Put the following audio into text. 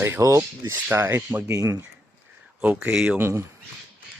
I hope this time maging okay yung